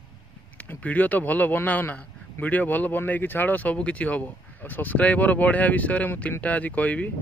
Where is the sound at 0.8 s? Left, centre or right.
Left.